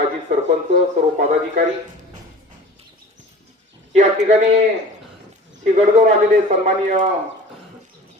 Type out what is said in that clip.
माजी सरपंच, सर्व पदाधिकारी, या ठिकाणी गडगावर आलेले सन्माननीय.